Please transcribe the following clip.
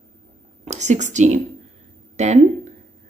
16, 10.